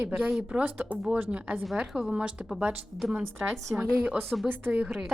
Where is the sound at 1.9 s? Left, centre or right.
Centre.